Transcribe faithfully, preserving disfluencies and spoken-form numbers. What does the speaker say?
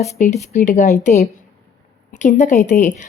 Speed స్పీడ్గా అయితే కిందకైతే.